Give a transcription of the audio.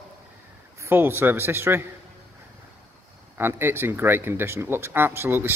Full service history, and it's in great condition. It looks absolutely